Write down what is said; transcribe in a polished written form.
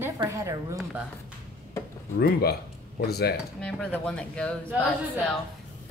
Never had a Roomba. Roomba? What is that? Remember the one that goes by itself?